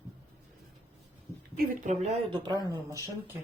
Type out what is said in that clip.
І відправляю до пральної машинки.